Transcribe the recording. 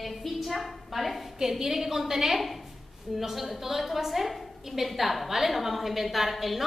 Ficha, ¿vale? Que tiene que contener, todo esto va a ser inventado, ¿vale? Nos vamos a inventar el nombre.